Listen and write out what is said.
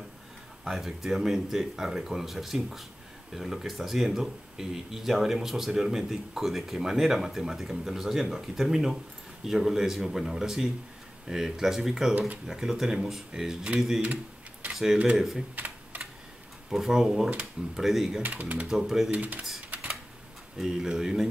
A efectivamente a reconocer 5. Eso es lo que está haciendo y ya veremos posteriormente de qué manera matemáticamente lo está haciendo. Aquí terminó y luego le decimos, bueno, ahora sí, clasificador, ya que lo tenemos, SGD CLF, por favor, prediga con el método predict y le doy una.